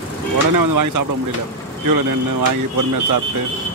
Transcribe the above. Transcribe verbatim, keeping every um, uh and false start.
உடனே வந்து வாங்கி சாப்பிட முடியல. க்யூவில் நின்று வாங்கி பொறுமையாக சாப்பிட்டு.